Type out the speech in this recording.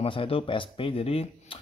Saya itu PSP, jadi.